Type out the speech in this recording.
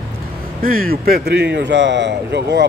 Ih, o Pedrinho já jogou uma